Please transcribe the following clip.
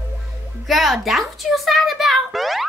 Girl, that's what you sad about?